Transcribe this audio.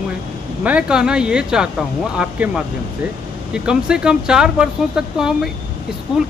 हुए हैं। मैं कहना ये चाहता हूँ आपके माध्यम से कि कम से कम 4 वर्षों तक तो हम स्कूल।